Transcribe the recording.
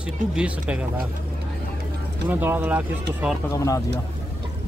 सिट्टू 20 रुपये का था, तूने दौड़ा दौड़ा के इसको 100 रुपये का बना दिया।